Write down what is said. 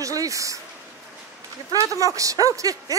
Lief. Je pleurt hem ook zo erin.